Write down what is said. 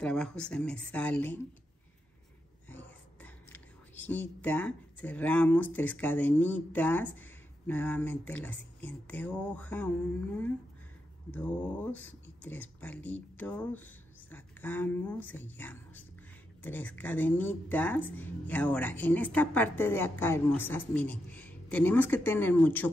Trabajo se me salen. Ahí está la hojita. Cerramos, tres cadenitas. Nuevamente la siguiente hoja. 1, 2 y 3 palitos. Sacamos, sellamos. Tres cadenitas. Y ahora, en esta parte de acá, hermosas, miren, tenemos que tener mucho